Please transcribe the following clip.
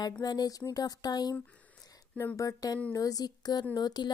Bad management of time. Number 10, no zikr, no.